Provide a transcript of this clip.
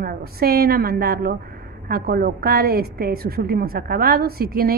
Una docena, mandarlo a colocar sus últimos acabados. Si tiene